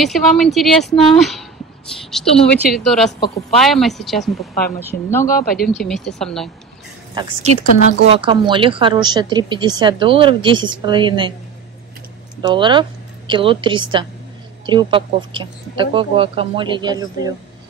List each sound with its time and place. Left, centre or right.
0.0 s speech: centre
3.1 s speech: left
3.5 s speech: centre
5.2 s speech: left
5.9 s speech: centre
7.2 s speech: centre
12.4 s speech: centre